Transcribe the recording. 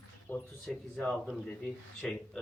38'e aldım dedi.